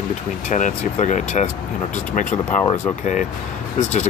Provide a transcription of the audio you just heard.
In between tenants, see if they're going to test, just to make sure the power is okay. This is just a